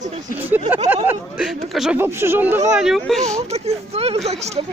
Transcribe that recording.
Tylko że w oprzyrządowaniu. No, takie stroje.